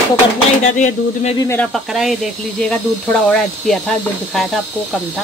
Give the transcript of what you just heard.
तो करना इधर ये दूध में भी मेरा पक रहा है, ये देख लीजिएगा। दूध थोड़ा और ऐड किया था, जब दिखाया था आपको कम था।